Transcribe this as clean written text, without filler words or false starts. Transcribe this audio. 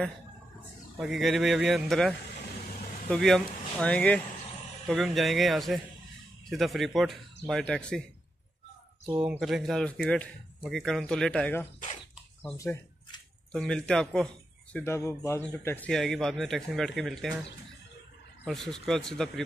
बाकी गरीब भाई अभी अंदर है, तो भी हम आएंगे तो भी हम जाएंगे यहाँ से सीधा Freeport by taxi. तो हम कर रहे हैं फिलहाल उसकी वेट। बाकी करण तो लेट आएगा हमसे, तो मिलते हैं आपको सीधा वो बाद में जब टैक्सी आएगी, बाद में टैक्सी में बैठ के मिलते हैं और उसके बाद सीधा।